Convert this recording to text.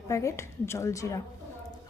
Packet জলজিরা।